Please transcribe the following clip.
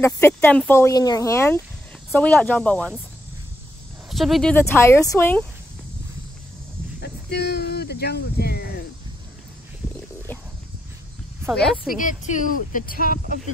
To fit them fully in your hand. So we got jumbo ones. Should we do the tire swing? Let's do the jungle gym. So we have to get to the top of the